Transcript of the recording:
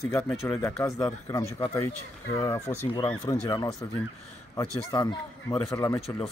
Câștigat meciurile de acasă, dar când am jucat aici a fost singura înfrângere a noastră din acest an, mă refer la meciurile.